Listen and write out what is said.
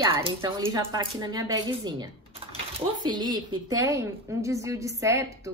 Então ele já tá aqui na minha bagzinha. O Felipe tem um desvio de septo.